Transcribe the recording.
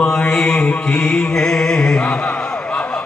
दुआएं की है।